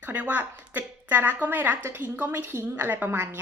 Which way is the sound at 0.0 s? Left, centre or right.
Right.